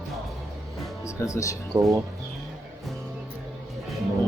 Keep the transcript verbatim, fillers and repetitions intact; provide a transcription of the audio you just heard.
Zgadza się koło. No.